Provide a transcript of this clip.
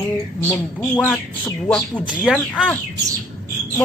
Membuat sebuah pujian.